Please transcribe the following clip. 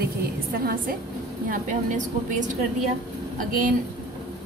देखिए इस तरह से यहाँ पे हमने इसको पेस्ट कर दिया। अगेन।